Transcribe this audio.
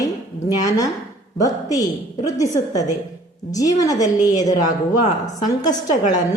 ಜ್ಞಾನ, ಭಕ್ತಿ ವೃದ್ಧಿಸುತ್ತದೆ. ಜೀವನದಲ್ಲಿ ಎದುರಾಗುವ ಸಂಕಷ್ಟಗಳನ್ನು.